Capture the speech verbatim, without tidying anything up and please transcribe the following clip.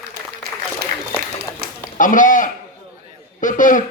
আমরা টোটো।